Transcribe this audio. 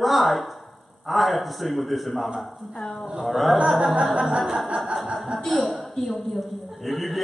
Right, I have to sing with this in my mouth. Oh. All right? Deal, deal, deal, deal. If you get